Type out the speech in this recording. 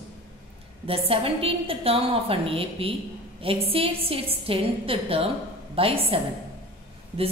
The 17th term of an AP exceeds its 10th term by 7. This